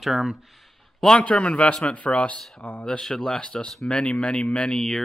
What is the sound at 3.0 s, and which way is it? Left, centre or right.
Speech, centre.